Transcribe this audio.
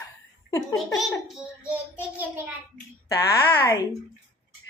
তাই।